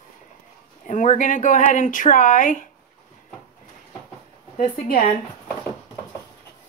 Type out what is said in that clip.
And we're going to go ahead and try this again.